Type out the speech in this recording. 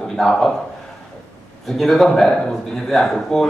Dobrý nápad. Řekněte to hned, nebo zdvihněte nějak ruku.